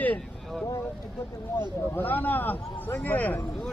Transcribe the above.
مولانا څنګه؟